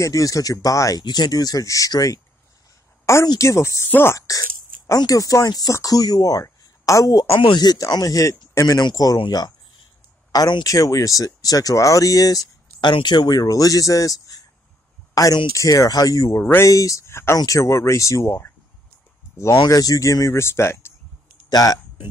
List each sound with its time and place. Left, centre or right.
0.0 s speech: left
1.0 s speech: left
3.3 s speech: left
4.3 s speech: left
6.4 s a sound: left
7.3 s speech: left
7.9 s speech: left
8.9 s speech: left
10.6 s speech: left
12.8 s speech: left
16.3 s speech: left
16.6 s speech: left
19.7 s speech: left
21.5 s speech: left